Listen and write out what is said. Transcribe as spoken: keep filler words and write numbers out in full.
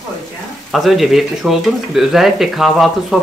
Koyacağım. Az önce belirtmiş olduğumuz gibi özellikle kahvaltı sofrası